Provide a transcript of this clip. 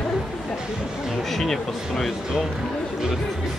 Мужчине построить дом, вырастить.